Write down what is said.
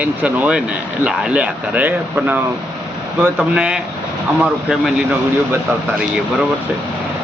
Tension હોય ને એટલે હાલ્યા કરે, પણ તોય તમને અમારું ફેમિલીનો વિડીયો બતાવતા રહીએ, બરોબર છે.